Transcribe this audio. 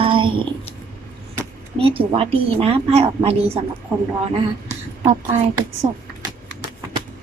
เมษถือว่าดีนะไพ่ออกมาดีสำหรับคนรอนะคะ ต่อไปพฤษภ